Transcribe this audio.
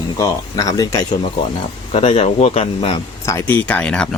ก็นะครับเล่นไก่ชนมาก่อนนะครับ ก็ได้จากพวกกันมาสายตีไก่นะครับ